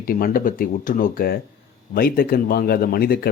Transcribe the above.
மண்டபத்தை உற்று நோக்க வைத்த கண் வாங்காத மனித.